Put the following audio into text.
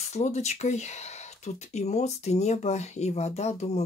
С лодочкой. Тут и мост, и небо, и вода. Думаю,